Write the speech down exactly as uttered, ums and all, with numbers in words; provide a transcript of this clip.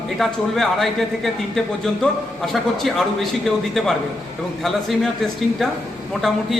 এটা চলবে আড়াইটে থেকে তিনটে পর্যন্ত। আশা করছি আরও বেশি কেউ দিতে পারবে এবং থ্যালাসেমিয়া টেস্টিংটা মোটামুটি।